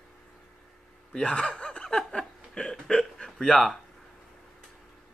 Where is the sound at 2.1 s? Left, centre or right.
Centre.